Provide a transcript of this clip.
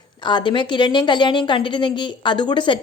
ആദ്യമേ കിരണ്യം കല്യാണിയും കണ്ടിരുന്നെങ്കിൽ അതുകൂടെ സെറ്റ്.